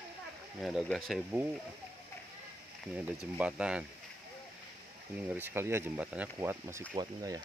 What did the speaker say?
Ini ada gazebo. Ini ada jembatan. Ini ngeri sekali ya, jembatannya kuat, masih kuat enggak ya?